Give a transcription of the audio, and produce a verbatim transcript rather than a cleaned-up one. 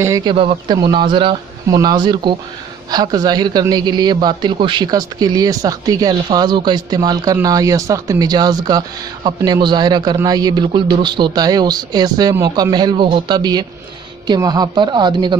है कि बवक्त मुनाज़रा मुनाजिर को हक ज़ाहिर करने के लिए, बातिल को शिकस्त के लिए सख्ती के अल्फाज़ों का इस्तेमाल करना या सख्त मिजाज का अपने मुज़ाहिरा करना, ये बिल्कुल दुरुस्त होता है। उस ऐसे मौका महल वो होता भी है कि वहाँ पर आदमी का।